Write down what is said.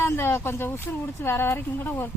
அந்த கொஞ்சம் உசுறு குடிச்சு வர வரைக்கும் கூட ஒரு.